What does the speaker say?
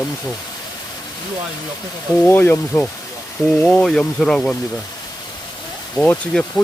염소. 보어 염소. 보어 염소라고 합니다. 멋지게.